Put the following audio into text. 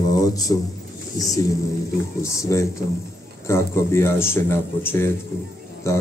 Otcu i Sinu i Duhu Svetom, kako bijaše na početku,